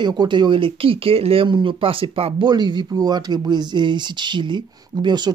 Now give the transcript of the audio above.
Yon kote yo rele Kike, lè moun yo pase pa Bolivi pou yo antre Brezil, isit Chili, oubyen yo sot.